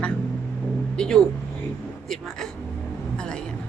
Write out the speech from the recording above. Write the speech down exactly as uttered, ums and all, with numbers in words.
นะ อยู่ๆติดมาเอ๊ะ อะไรอ่ะ